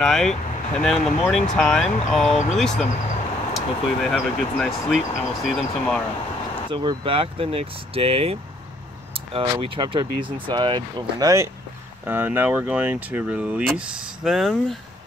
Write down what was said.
Night, and then in the morning time, I'll release them. Hopefully they have a good night's sleep and we'll see them tomorrow. So we're back the next day. We trapped our bees inside overnight. Now we're going to release them.